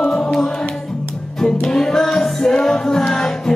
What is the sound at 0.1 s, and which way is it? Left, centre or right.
Music, centre.